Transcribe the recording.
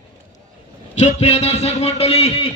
সুপ্রিয় দর্শক মন্ডলী।